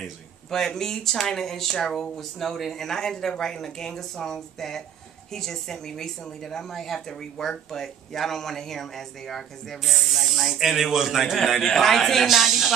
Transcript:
Amazing. But me, China, and Cheryl was Snowden, and I ended up writing a gang of songs that he just sent me recently that I might have to rework, but y'all don't want to hear them as they are because they're very like 19. And it was 1995. 1995.